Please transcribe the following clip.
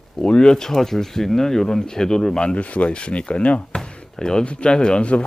올려쳐 줄 수 있는 이런 궤도를 만들 수가 있으니까요. 자, 연습장에서 연습을.